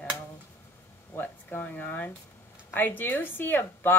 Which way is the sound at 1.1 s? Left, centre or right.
Left.